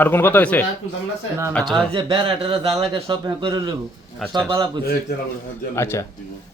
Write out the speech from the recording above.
আর কোন কথা হয়েছে? না না। আচ্ছা। আর যে বেড়া টেরা যা লাগে সব হ্যাঁ করে লইব। আচ্ছা। সব আলাপ হইছে। আচ্ছা।